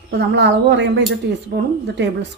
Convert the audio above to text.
അപ്പോൾ നമ്മൾ അളവ് പറയുമ്പോൾ ഇത് ടീസ്പൂണും ഇത് ടേബിൾ.